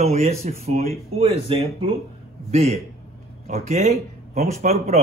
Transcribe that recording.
Então esse foi o exemplo B, ok? Vamos para o próximo.